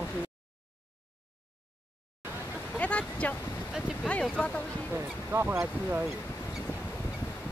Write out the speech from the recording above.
西。哎，他脚，他有抓东西。对，抓回来吃而已。